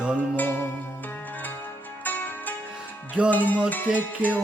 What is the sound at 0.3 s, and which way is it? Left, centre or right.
Music, left.